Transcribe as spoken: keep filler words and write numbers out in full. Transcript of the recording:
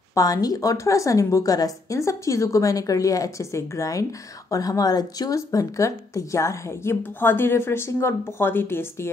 पानी और थोड़ा सा नींबू का रस। इन सब चीज़ों को मैंने कर लिया है अच्छे से ग्राइंड और हमारा जूस बनकर तैयार है। ये बहुत ही रिफ्रेशिंग और बहुत ही टेस्टी है।